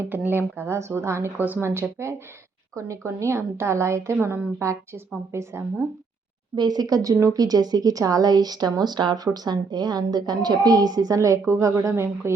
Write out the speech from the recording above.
తినలేం కదా. సో దానికోసం అని చెప్పి కొన్ని కొన్ని అంతా అలా అయితే మనం ప్యాక్ చేసి పంపేసాము. బేసిక్గా జున్నుకి జెస్సీకి చాలా ఇష్టము స్టార్ ఫ్రూట్స్ అంటే, అందుకని చెప్పి ఈ సీజన్లో ఎక్కువగా కూడా మేము.